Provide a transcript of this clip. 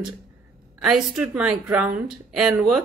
I stood my ground and worked.